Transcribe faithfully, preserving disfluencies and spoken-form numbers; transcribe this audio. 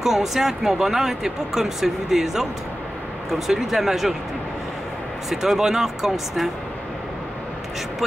Conscient que mon bonheur n'était pas comme celui des autres, comme celui de la majorité. C'est un bonheur constant. Je suis pas